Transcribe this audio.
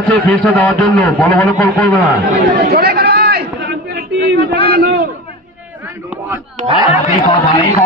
ফিসটা দেওয়ার জন্য বড় বড় কল করবে না।